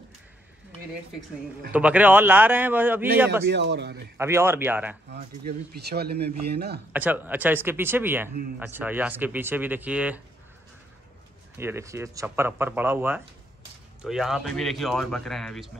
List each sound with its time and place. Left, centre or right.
1.7 s speech: centre
3.4 s speech: right
4.2 s speech: centre
5.1 s speech: right
6.9 s speech: centre
11.5 s speech: centre